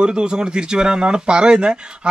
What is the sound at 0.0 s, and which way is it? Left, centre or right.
Speech, right.